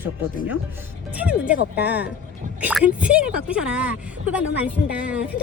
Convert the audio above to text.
셨거든요. 채는 문제가 없다. 그냥 스윙을 바꾸셔라. 골반 너무 안 쓴다.